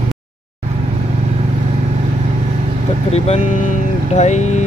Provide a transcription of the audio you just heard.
तकरीबन 2.5।